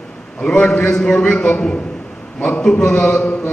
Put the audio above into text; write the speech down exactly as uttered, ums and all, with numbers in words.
అలవాటు చేసుకోవడమే తప్పు. మత్తు పదార్థ.